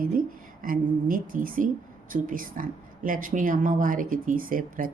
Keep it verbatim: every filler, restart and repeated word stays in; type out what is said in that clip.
అన్నీ తీసి చూపిస్తాను. లక్ష్మీ అమ్మవారికి తీసే ప్రతి.